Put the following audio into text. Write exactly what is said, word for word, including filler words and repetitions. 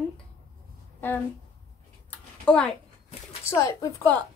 Um, alright, so we've got.